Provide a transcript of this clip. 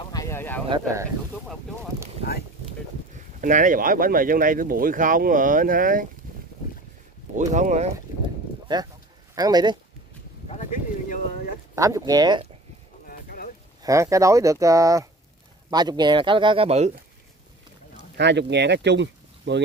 Hết rồi. Anh hai nó giờ bỏ bánh mì trong đây nó bụi không rồi anh hai. Bụi không hả? Nè, ăn mì đi. 80 ngàn. Hả? Cái đói được 30 ngàn là cá bự. 20 ngàn cá chung. 10.